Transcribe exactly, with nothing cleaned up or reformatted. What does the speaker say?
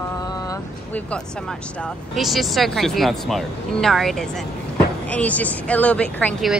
We've got so much stuff. He's just so cranky. It's just not smart. No, it isn't. And he's just a little bit cranky with